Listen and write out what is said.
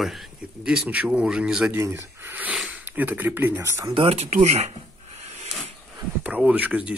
И здесь ничего уже не заденет. Это крепление в стандарте тоже. Проводочка здесь.